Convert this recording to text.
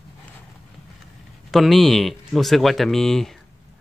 ต้นนี้รู้สึกว่าจะมี